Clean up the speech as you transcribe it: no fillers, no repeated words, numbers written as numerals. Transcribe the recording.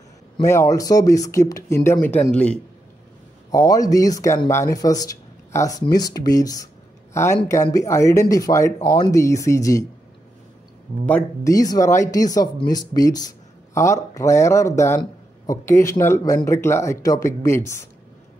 may also be skipped intermittently. All these can manifest as missed beats and can be identified on the ECG. But these varieties of missed beats are rarer than occasional ventricular ectopic beats.